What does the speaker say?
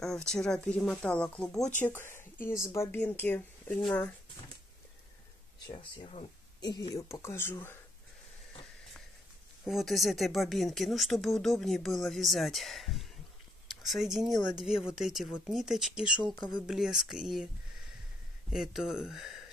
Вчера перемотала клубочек из бобинки льна. Сейчас я вам ее покажу. Вот из этой бобинки. Ну, чтобы удобнее было вязать. Соединила две вот эти вот ниточки, шелковый блеск и эту.